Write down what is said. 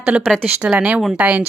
ప్రతిష్టలనే ఉంటాయని.